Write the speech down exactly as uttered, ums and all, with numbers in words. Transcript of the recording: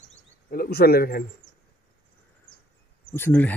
यसलाई उसनेर खाने। उसनेर।